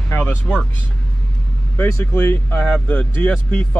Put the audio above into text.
How this works. Basically, I have the DSP5.